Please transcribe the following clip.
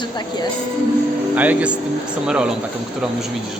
Że tak jest. A jak jest z tą rolą taką, którą już widzisz?